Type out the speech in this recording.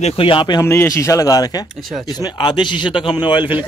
देखो यहाँ पे हमने ये शीशा लगा रखा है। अच्छा। इसमें आधे शीशे तक हमने ऑयल फिल।